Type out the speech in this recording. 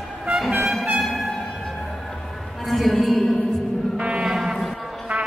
Mas Yogi.